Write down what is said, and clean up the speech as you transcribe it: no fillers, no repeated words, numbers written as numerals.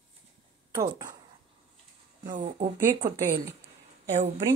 Todo. O bico dele é o brinco.